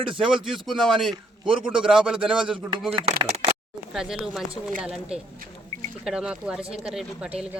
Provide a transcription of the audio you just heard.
సేవలు తీసుకుందామని కోరుకుంటూ గ్రామాలు ధన్యవాదాలు చేసుకుంటూ ముగించుకుంటున్నాను. ప్రజలు మంచిగా ఉండాలంటే ఇక్కడ మాకు హరిశంకర్ రెడ్డి పటేల్.